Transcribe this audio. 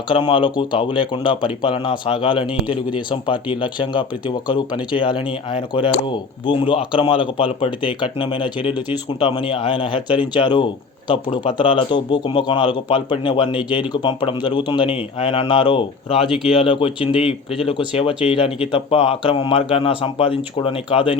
అక్రమాలకు తావు లేకుండా పరిపాలన సాగాలని తెలుగుదేశం పార్టీ లక్ష్యంగా ప్రతి ఒక్కరూ పనిచేయాలని ఆయన కోరారు. భూములు అక్రమాలకు పాల్పడితే కఠినమైన చర్యలు తీసుకుంటామని ఆయన హెచ్చరించారు. తప్పుడు పత్రాలతో భూ కుంభకోణాలకు పాల్పడిన వారిని జైలుకు పంపడం జరుగుతుందని ఆయన అన్నారు. రాజకీయాలకు వచ్చింది ప్రజలకు సేవ చేయడానికి తప్ప అక్రమ మార్గాన సంపాదించుకోవడానికి కాదని.